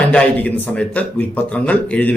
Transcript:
ആയിരിക്കുന്ന സമയത്ത് വിൽപത്രങ്ങൾ എഴുതി.